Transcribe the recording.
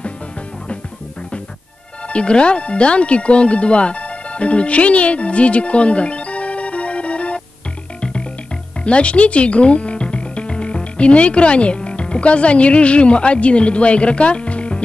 Игра Donkey Kong 2. Приключения Диди Конга. Начните игру. И на экране указание режима 1 или 2 игрока.